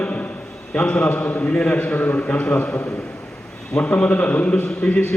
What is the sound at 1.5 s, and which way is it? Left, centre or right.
Speech, centre.